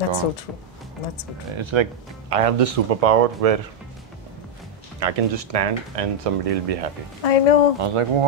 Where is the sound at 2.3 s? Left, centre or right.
Right.